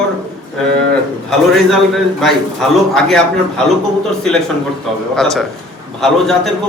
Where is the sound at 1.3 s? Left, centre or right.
Centre.